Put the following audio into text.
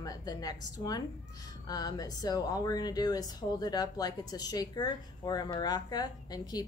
The next one. So all we're going to do is hold it up like it's a shaker or a maraca and keep